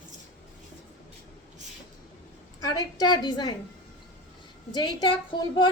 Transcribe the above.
আরেকটা ডিজাইন যেইটা খুলবো।